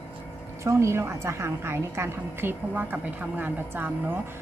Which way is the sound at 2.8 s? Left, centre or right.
Right.